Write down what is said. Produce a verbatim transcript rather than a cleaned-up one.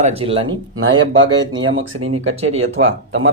જિલ્લાની નાયબ બાગાયત નિયામક શ્રીની કચેરી અથવા તમારા.